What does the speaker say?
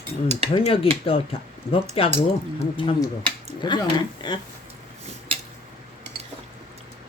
저녁이 또 먹자고 한참으로. 그죠?